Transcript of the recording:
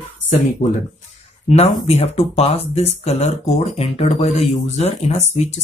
semicolon. Now we have to pass this color code entered by the user in a switch.